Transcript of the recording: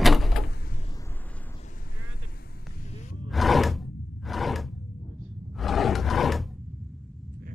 Where are the clues?